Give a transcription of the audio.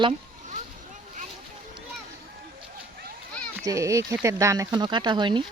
যে এই ক্ষেতের ধান এখনো কাটা হয়নি।